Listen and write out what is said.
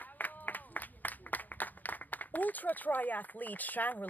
Ultra triathlete Shangri.